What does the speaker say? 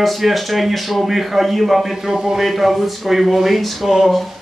Преосвященнішого Михаїла, митрополита Луцького і Волинського,